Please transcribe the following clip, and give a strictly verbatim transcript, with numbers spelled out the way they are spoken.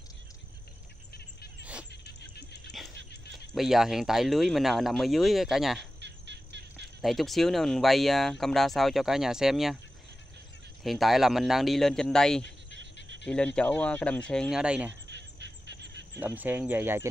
Bây giờ hiện tại lưới mình nằm ở dưới cả nhà. Để chút xíu nữa mình quay camera sau cho cả nhà xem nha. Hiện tại là mình đang đi lên trên đây, đi lên chỗ cái đầm sen ở đây nè. Đầm sen dài dài trên.